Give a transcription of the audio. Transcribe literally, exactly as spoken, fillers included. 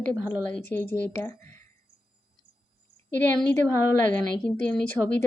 এটা ভালো লাগছে, এই যে এটা। এটা এমনিতে ভালো লাগে না, কিন্তু এমনি ছবিতে।